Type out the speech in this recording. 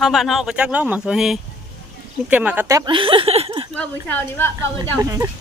เฮาบ้านเฮาบ่จักดอกหมากถั่วเฮ มีแต่หมากกระแตบ ว่ามื้อเช้านี้ว่าเจ้า